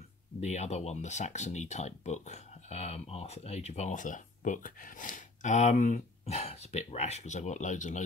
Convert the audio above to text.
The other one, the Saxony type book, Arthur, Age of Arthur book. It's a bit rash because I've got loads and loads.